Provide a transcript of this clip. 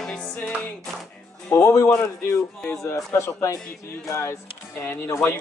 Well, what we wanted to do is a special thank you to you guys, and you know, while you